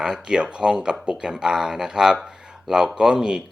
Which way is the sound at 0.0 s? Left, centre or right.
Centre.